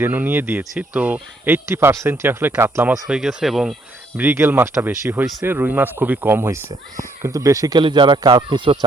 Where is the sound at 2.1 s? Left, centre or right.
Right.